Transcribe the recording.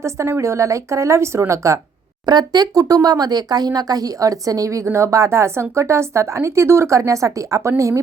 असताना व्हिडिओला लाईक करायला विसरू नका. प्रत्येक कुटुंबामध्ये काही ना काही अडचणी, विघ्न, बाधा, संकट असतात आणि ती दूर करण्यासाठी आपण नेहमी.